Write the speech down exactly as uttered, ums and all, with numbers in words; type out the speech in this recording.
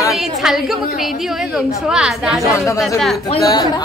Chalgimik radio e dongsoa da da.